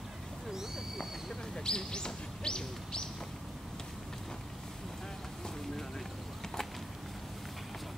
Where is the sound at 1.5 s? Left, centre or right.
Centre.